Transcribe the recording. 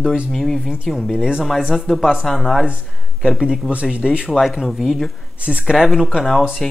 2021, beleza? Mas antes de eu passar a análise, quero pedir que vocês deixem o like no vídeo, se inscreve no canal se